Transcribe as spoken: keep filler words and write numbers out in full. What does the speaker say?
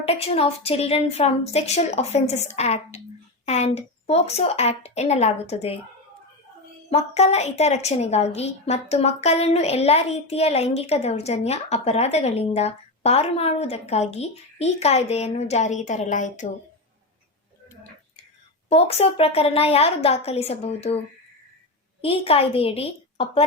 Protection of Children from Sexual Offences Act and POCSO Act ಎನ್ನಲಾಗುತ್ತದೆ. ಮಕ್ಕಳ ಹಿತರಕ್ಷಣೆಗಾಗಿ ಮತ್ತು ಮಕ್ಕಳನ್ನು ಎಲ್ಲ ರೀತಿಯ ಲೈಂಗಿಕ ದೌರ್ಜನ್ಯ ಅಪರಾಧಗಳಿಂದ ಪಾರು ಮಾಡುವುದಕ್ಕಾಗಿ ಈ ಕಾಯ್ದೆಯನ್ನು ಜಾರಿಗೆ ತರಲಾಯಿತು. ಪೋಕ್ಸೋ ಪ್ರಕರಣ ಯಾರು ದಾಖಲಿಸಬಹುದು? ಈ ಕಾಯ್ದೆಯಡಿ ಅಪರಾಧ.